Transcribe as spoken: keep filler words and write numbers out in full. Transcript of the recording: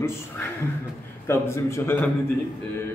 Tabii bizim için önemli değil. Ee,